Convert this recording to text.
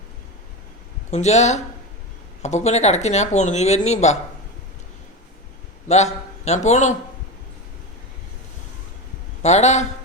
കുഞ്ചാ, അപ്പൊ പിന്നെ കടക്ക് ഞാൻ പോണു, നീ വരുന്നീ ബാ. ബാ, ഞാൻ പോണു, വാടാ.